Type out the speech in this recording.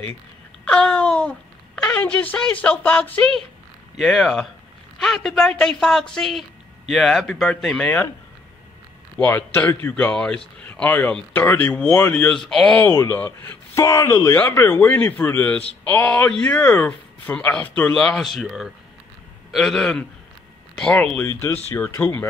Oh, and you say so, Foxy? Yeah. Happy birthday, Foxy. Yeah, happy birthday, man. Why, thank you guys. I am 31 years old. Finally, I've been waiting for this all year from after last year. And then partly this year too, man.